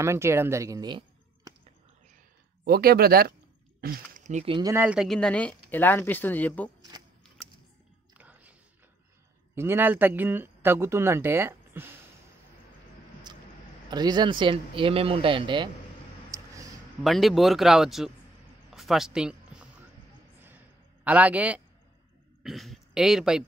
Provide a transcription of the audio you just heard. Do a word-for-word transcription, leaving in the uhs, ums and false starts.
Comment చేయడం జరిగింది. Okay brother, నీకు ఇంజిన్ ఆయిల్ తగ్గిందని ఎలా అనిపిస్తుంది చెప్పు? ఇంజిన్ ఆయిల్ తగ్గి తగ్గుతుందంటే రీజన్స్ ఏమేమి ఉంటాయంటే, బండి బోరుకు రావచ్చు ఫస్ట్ థింగ్, అలాగే ఎయిర్ పైప్.